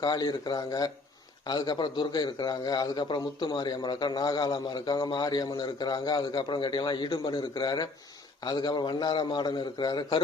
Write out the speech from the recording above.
காளி இருக்கிறாங்க, அதுக்கப்புறம் துர்கை இருக்கிறாங்க, அதுக்கப்புறம் முத்து மாரியம்மன் இருக்காங்க, நாகாலம்மன் இருக்காங்க, மாரியம்மன் இருக்கிறாங்க, அதுக்கப்புறம் கேட்டிங்கன்னா இடும்பன் இருக்கிறாரு, அதுக்கப்புறம் வண்ணார மாடன் இருக்கிறாரு.